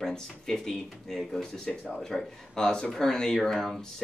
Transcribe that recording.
Brent's 50, it goes to $6, right? So currently you're around